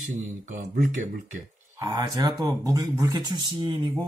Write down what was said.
출신이니까 물개. 아, 제가 또 물개 출신이고.